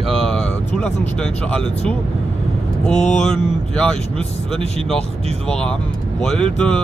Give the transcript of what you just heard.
Zulassungsstellen schon alle zu. Und ja, ich müsste, wenn ich ihn noch diese Woche haben wollte,